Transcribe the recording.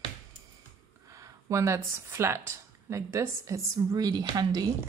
One that's flat like this, it's really handy.